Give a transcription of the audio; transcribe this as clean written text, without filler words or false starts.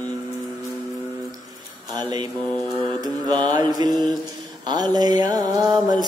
அலைமோதும் வாழ்வில் அலையாமல்.